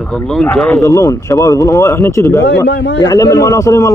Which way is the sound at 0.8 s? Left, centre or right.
Left.